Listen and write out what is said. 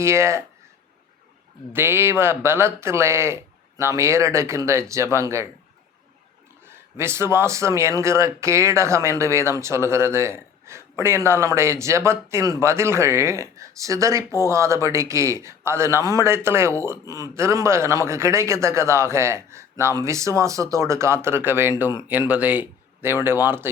தேவ பலத்திலே நாம் ஏறெடுக்கின்ற ஜெபங்கள். விசுவாசம் என்கிற கேடகம் என்று வேதம் சொல்கிறது. அப்படி என்றால் நம்முடைய ஜெபத்தின் பதில்கள் சிதறி போகாதபடிக்கு அது நம்மிடத்தில் திரும்ப நமக்கு கிடைக்கத்தக்கதாக நாம் விசுவாசத்தோடு காத்திருக்க வேண்டும் என்பதை தேவனுடைய வார்த்தை.